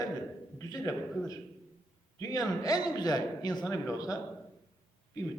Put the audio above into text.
Güzele bakılır. Dünyanın en güzel insanı bile olsa bir müddet.